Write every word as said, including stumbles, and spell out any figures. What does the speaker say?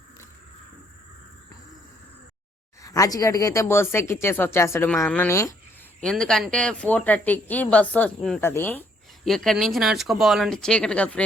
ఆచిగడికి అయితే బస్సు ఎక్కిచ్చేసి వచ్చేస్తాడు మా అన్నని. ఎందుకంటే ఫోర్ థర్టీకి బస్సు ఉంటుంది. ఇక్కడి నుంచి నడుచుకోపోవాలంటే చీకటి కదా.